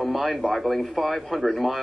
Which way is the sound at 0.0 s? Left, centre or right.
Centre.